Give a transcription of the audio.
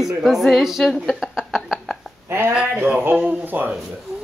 Position. The whole thing.